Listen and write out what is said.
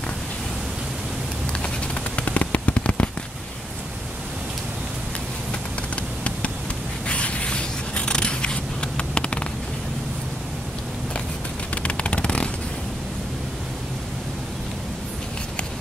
(no speech)